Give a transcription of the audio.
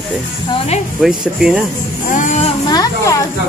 هون؟ وين السفينة؟ ما.